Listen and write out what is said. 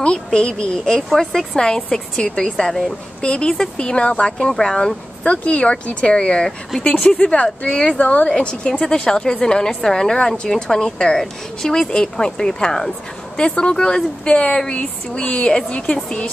Meet Baby, A4696237. Baby's a female black and brown silky Yorkie Terrier. We think she's about 3 years old and she came to the shelter as an owner surrender on June 23rd. She weighs 8.3 pounds. This little girl is very sweet. As you can see,